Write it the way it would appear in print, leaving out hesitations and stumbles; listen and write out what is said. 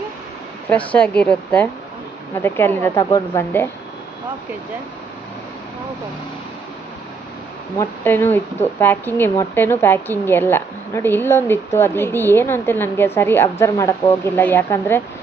Fresh ಆಗಿರುತ್ತೆ, ಅದಕ್ಕೆ ಅಲ್ಲಿಂದ ತಗೊಂಡು ಬಂದೆ. ಮೊಟ್ಟೆನೂ ಇತ್ತು ಪ್ಯಾಕಿಂಗ್ಗೆ, ಮೊಟ್ಟೆನೂ ಪ್ಯಾಕಿಂಗ್ ಎಲ್ಲ ನೋಡಿ. ಇಲ್ಲೊಂದಿತ್ತು, ಅದು ಇದು ಏನು ಅಂತೇಳಿ ನನಗೆ ಸರಿ ಅಬ್ಸರ್ವ್ ಮಾಡೋಕ್ಕೆ ಹೋಗಿಲ್ಲ, ಯಾಕಂದರೆ.